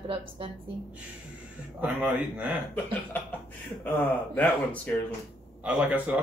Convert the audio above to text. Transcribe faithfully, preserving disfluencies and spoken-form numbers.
It up, Spency. I'm not eating that. Uh, that one scares me. I like I said.